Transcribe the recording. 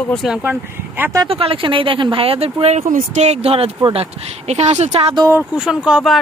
করছিলাম, কারণ এত এত কালেকশন। এই দেখেন ভাইয়াদের পুরো এরকম স্টেক ধরা প্রোডাক্ট। এখানে আসলে চাদর, কুশন কভার,